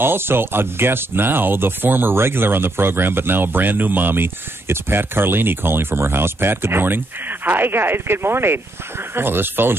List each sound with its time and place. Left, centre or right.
0.0 s speech: right